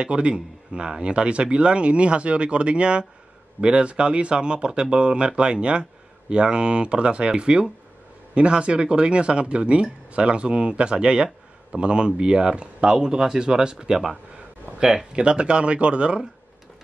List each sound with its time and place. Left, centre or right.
0.0 s speech: right